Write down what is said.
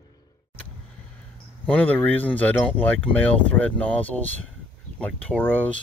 One of the reasons I don't like male thread nozzles like Toro's.